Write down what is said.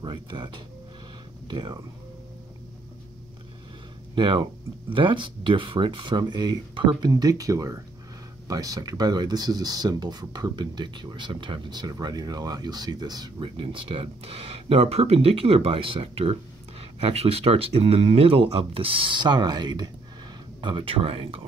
Write that down. Now, that's different from a perpendicular bisector. By the way, this is a symbol for perpendicular. Sometimes instead of writing it all out, you'll see this written instead. Now, a perpendicular bisector actually starts in the middle of the side of a triangle.